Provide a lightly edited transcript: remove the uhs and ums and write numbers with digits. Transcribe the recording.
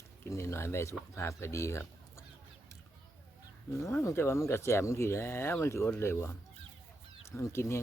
กินน้อยๆไว้สุขภาพก็ดีครับ แต่ว่ามันก็แซ่บมันสิแล้วมันสิอดเลยบ่ มันกินแฮง